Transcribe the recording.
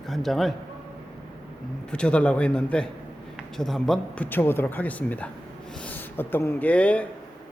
한 장을 붙여달라고 했는데 저도 한번 붙여보도록 하겠습니다. 어떤 게.